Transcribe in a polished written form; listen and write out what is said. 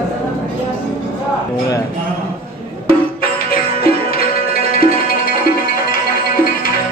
Ωραία.